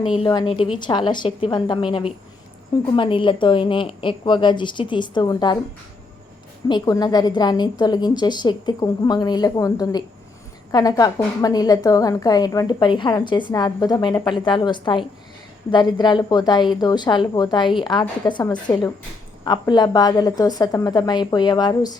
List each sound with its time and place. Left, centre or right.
0.2 s a woman's voice: left
6.7 s a woman's voice: centre